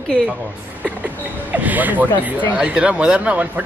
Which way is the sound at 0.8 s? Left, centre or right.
Centre.